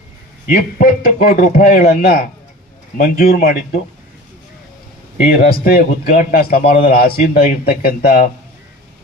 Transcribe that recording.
20 ಕೋಟಿ ರೂಪಾಯಿಗಳನ್ನು ಮಂಜೂರು ಮಾಡಿದ್ದು. ಈ ರಸ್ತೆಯ ಉದ್ಘಾಟನಾ ಸಮಾರಂಭದಲ್ಲಿ ಆಸೀನರಾಗಿರ್ತಕ್ಕಂಥ.